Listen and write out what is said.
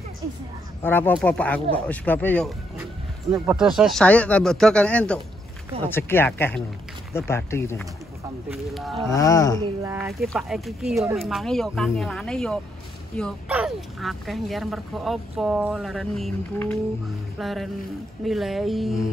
Ora apa-apa, Pak, aku kok sebabe yo nek padha saya tambah dol kan entuk rezeki akeh ngono. Itu bathi ngono. Alhamdulillah. Alhamdulillah. Iki Pak Ek iki yo memange yo kangelane yo akeh ngger mergo apa leren ngimbu, leren milai.